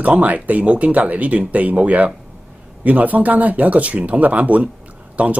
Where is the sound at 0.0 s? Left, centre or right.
Right.